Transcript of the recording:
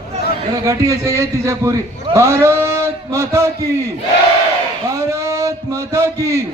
జర గట్టిగా చేయెత్తి చెప్పురి, భారత్ మాతా కీ, భారత్ మాతా కీ.